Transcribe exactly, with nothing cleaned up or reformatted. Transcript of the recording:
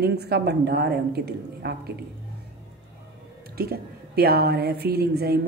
Feelings का भंडार है उनके दिल में आपके लिए, ठीक है। प्यार है, फीलिंग्स है।